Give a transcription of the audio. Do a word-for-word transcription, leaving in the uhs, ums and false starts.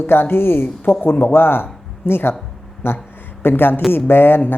การที่พวกคุณบอกว่านี่ครับนะเป็นการที่แบนนะ